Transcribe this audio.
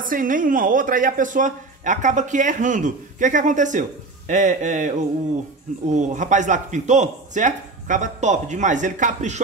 Sem nenhuma outra, aí a pessoa acaba que errando. O que é que aconteceu? O rapaz lá que pintou, certo? Acaba top demais. Ele caprichou.